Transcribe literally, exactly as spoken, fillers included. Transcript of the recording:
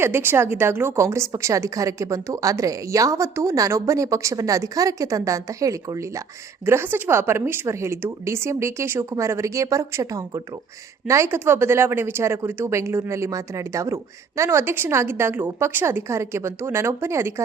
ಅಧ್ಯಕ್ಷ ಆಗಿದ್ದಾಗಲೂ ಕಾಂಗ್ರೆಸ್ ಪಕ್ಷ ಅಧಿಕಾರಕ್ಕೆ ಬಂತು, ಆದರೆ ಯಾವತ್ತೂ ನಾನೊಬ್ಬನೇ ಪಕ್ಷವನ್ನ ಅಧಿಕಾರಕ್ಕೆ ತಂದ ಅಂತ ಹೇಳಿಕೊಳ್ಳಿಲ್ಲ. ಗೃಹ ಸಚಿವ ಪರಮೇಶ್ವರ್ ಹೇಳಿದ್ದು, ಡಿಸಿಎಂ ಡಿಕೆ ಶಿವಕುಮಾರ್ ಅವರಿಗೆ ಪರೋಕ್ಷ ಟಾಂಗ್ ಕೊಟ್ಟರು. ನಾಯಕತ್ವ ಬದಲಾವಣೆ ವಿಚಾರ ಕುರಿತು ಬೆಂಗಳೂರಿನಲ್ಲಿ ಮಾತನಾಡಿದ ಅವರು, ನಾನು ಅಧ್ಯಕ್ಷನಾಗಿದ್ದಾಗಲೂ ಪಕ್ಷ ಅಧಿಕಾರಕ್ಕೆ ಬಂತು, ನಾನೊಬ್ಬನೇ ಅಧಿಕಾರ.